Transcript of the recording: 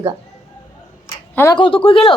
হ্যাঁ, কত কই গেল?